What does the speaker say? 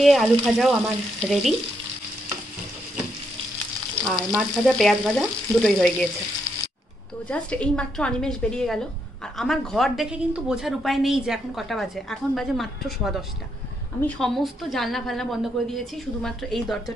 আলু ভাজাও আমার রেডি, আর মাছ ভাজা পেঁয়াজ ভাজা দুটোই হয়ে গিয়েছে। তো জাস্ট এই মাত্র অনিমেষ বেরিয়ে গেল। আর আমার ঘর দেখে কিন্তু বোঝার উপায় নেই যে এখন কটা বাজে। এখন বাজে মাত্র 10:15। আমি সমস্ত জানলা ফালনা বন্ধ করে দিয়েছি, শুধুমাত্র এই দরজা।